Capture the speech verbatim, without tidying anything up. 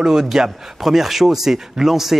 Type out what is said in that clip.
Le haut de gamme. Première chose, c'est de lancer.